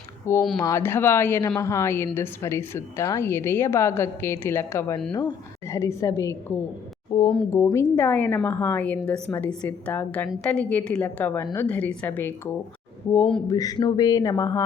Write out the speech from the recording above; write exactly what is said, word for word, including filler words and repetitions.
ಓಂ ಮಾಧವಾಯ ನಮಃ ಎಂದು ಸ್ಮರಿಸುತ್ತಾ ಎದೆಯ ಭಾಗಕ್ಕೆ ತಿಲಕವನ್ನು ಧರಿಸಬೇಕು. ಓಂ ಗೋವಿಂದಾಯ ನಮಃ ಎಂದು ಸ್ಮರಿಸುತ್ತಾ ಗಂಟಲಿಗೆ ತಿಲಕವನ್ನು ಧರಿಸಬೇಕು. ಓಂ ವಿಷ್ಣುವೇ ನಮಃ.